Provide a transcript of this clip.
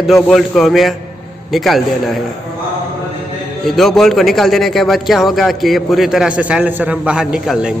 दो बोल्ट को हमें निकाल देना है। ये दो बोल्ट को निकाल देने के बाद क्या होगा कि ये पूरी तरह से साइलेंसर हम बाहर निकाल लेंगे।